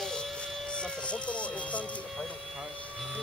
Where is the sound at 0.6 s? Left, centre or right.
Left.